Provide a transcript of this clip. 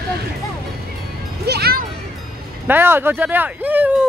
Đây rồi, cầu trượt đây rồi.